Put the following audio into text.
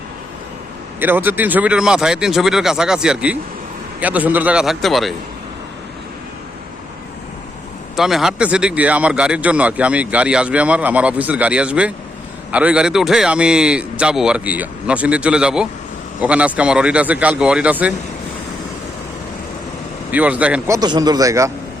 এটা হচ্ছে 300 ফিটের মাথায়, 300 ফিটের কাছাকাছি আর কি। এত সুন্দর জায়গা থাকতে পারে। তো আমি হাঁটতেছি দিক দিয়ে আমার গাড়ির জন্য আর কি। আমি গাড়ি আসবে, আমার অফিসের গাড়ি আসবে, আর ওই গাড়িতে উঠে আমি যাব আর কি, নরসিংদী চলে যাব। ওখানে আজকে আমার অডিট আছে, কালকে অডিট আছে। ভিউয়ার্স দেখেন কত সুন্দর জায়গা।